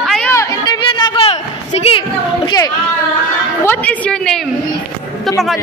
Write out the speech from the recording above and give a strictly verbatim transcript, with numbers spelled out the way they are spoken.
Ayo, interview na ako. Sige. Okay. What is your name? Ito pangalan.